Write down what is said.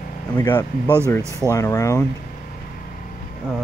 And we got buzzards flying around.